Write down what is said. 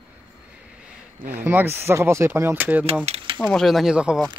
Max zachowa sobie pamiątkę jedną. No może jednak nie zachowa.